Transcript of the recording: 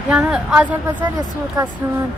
Yəni Azərbaycan Respublikasının.